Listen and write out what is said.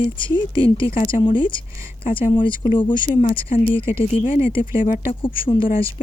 দিচ্ছি 3টি কাঁচামরিচ। কাঁচামরিচগুলো অবশ্যই মাঝখান দিয়ে কেটে দিবেন, এতে ফ্লেভারটা খুব সুন্দর আসবে।